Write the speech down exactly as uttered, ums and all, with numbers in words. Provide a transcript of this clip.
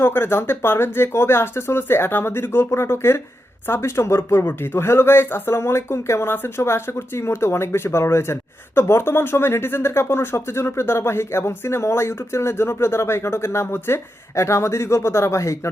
সহকারে জানতে পারবেন যে কবে আসতে চলেছে এটা আমাদের গল্প নাটকের ছাব্বিশ নম্বর পর্বটি। তো হ্যালো গাইস, আসসালামু আলাইকুম, কেমন আছেন সবাই? আশা করছি এই মুহূর্তে অনেক বেশি ভালো রয়েছেন। তো বর্তমান সময়ে নেটিজেনদের কাঁপানো সবচেয়ে জনপ্রিয় ধারাবাহিক এবং সিনেমাওয়ালা ইউটিউব চ্যানেলের জনপ্রিয় ধারাবাহিক নাটকের নাম হচ্ছে এটা আমাদেরই গল্প ধারাবাহিক।